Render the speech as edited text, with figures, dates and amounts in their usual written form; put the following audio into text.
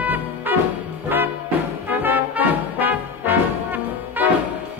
(no speech)